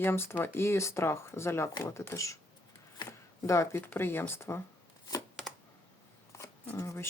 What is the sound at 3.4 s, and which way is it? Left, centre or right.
Speech, left.